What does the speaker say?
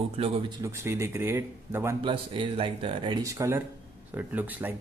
Boat logo, which looks really great. The OnePlus is like the reddish color, so it looks like